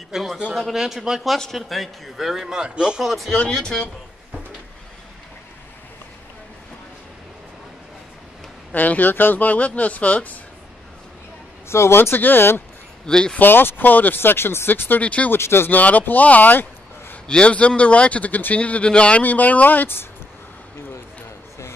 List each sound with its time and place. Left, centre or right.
0.1 s a man's voice: centre
3.0 s speech: centre
3.3 s speech: centre
8.7 s speech: left
11.7 s speech: left
12.0 s speech: left
13.0 s speech: centre
13.4 s speech: left
14.7 s speech: left
15.0 s speech: left
15.3 s speech: left
15.7 s speech: left
17.3 s speech: left
19.2 s speech: left